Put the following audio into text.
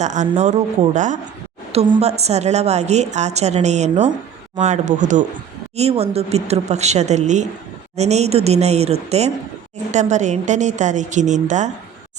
ಅನ್ನೋರು ಕೂಡ ತುಂಬ ಸರಳವಾಗಿ ಆಚರಣೆಯನ್ನು ಮಾಡಬಹುದು. ಈ ಒಂದು ಪಿತೃಪಕ್ಷದಲ್ಲಿ 15 ದಿನ ಇರುತ್ತೆ. ಸೆಪ್ಟೆಂಬರ್ 8ನೇ ತಾರೀಕಿನಿಂದ.